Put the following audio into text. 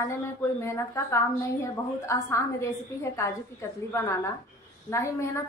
बनाने में कोई मेहनत का काम नहीं है, बहुत आसान रेसिपी है काजू की कतली बनाना। ना ही मेहनत।